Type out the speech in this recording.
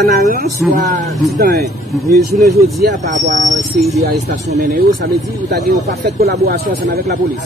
Kanaran, swa Titanyen. E jounen jodi a, pa rapò a seri de arestasyon mennen yo, sa vle di ou ta gen yon pafèt kolaborasyon ansanm avèk lapolis.